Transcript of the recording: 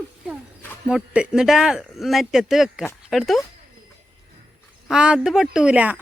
മൊട്ട്. എന്നിട്ട് ആ നെറ്റത്ത് വെക്ക. എടുത്തു. അത് പൊട്ടൂല.